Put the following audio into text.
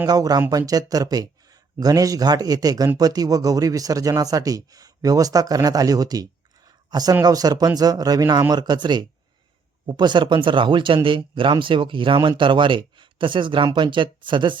गाव ग्रामपंचायततर्फे गणेश घाट येथे गणपती व गौरी विसर्जनासाठी व्यवस्था करण्यात आली होती. आसनगाव सरपंच रवीना अमर कचरे, उपसरपंच राहुल चंदे, ग्रामसेवक हिरामन तरवारे तसेच ग्रामपंचायत सदस्य.